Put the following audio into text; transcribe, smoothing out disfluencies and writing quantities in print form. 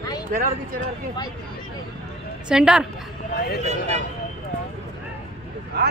Centre.